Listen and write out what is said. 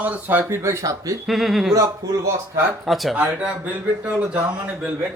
আমাদের 6 feet by 7 fit, পুরো full box খাট। আর এটা ভেলভেটটা হলো জার্মানি ভেলভেট।